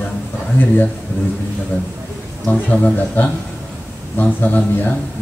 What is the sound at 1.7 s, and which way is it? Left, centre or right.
Speech, left.